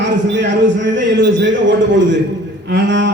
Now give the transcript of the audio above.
6%, 60%, 70% ஓட்டு போடுது. ஆனா